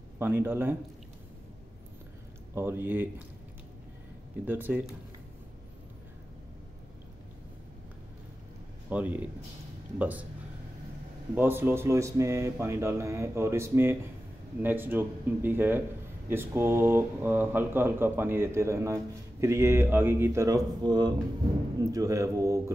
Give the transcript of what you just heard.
पानी डाला है और ये इधर से और ये बस बहुत स्लो स्लो इसमें पानी डालना है। और इसमें नेक्स्ट जो भी है इसको हल्का हल्का पानी देते रहना है, फिर ये आगे की तरफ जो है वो।